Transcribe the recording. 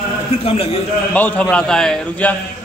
फिर काम लगे। बहुत घबराता है, रुक जा।